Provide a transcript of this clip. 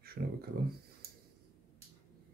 Şuna bakalım.